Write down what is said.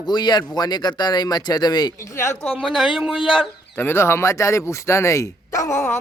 કોઈ યાર ફોને કરતા નહીં માછા તમે. એટલે યાર કોમ નહીં હું યાર. તમે તો સમાચારે પૂછતા નહીં. તમે.